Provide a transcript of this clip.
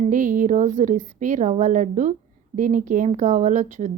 అండి, ఈరోజు రెసిపీ రవ్వ లడ్డు. దీనికి ఏం కావాలో చూద్దాం.